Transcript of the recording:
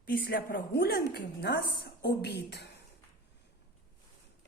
Після прогулянки в нас обід.